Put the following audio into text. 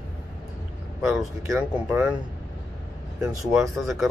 Para los que quieran comprar en subastas de carros.